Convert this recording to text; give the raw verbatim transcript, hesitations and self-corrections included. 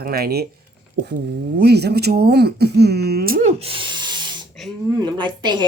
ข้างในนี้โอ้โหท่านผู้ชมอื้อหือ อืมน้ำลายแต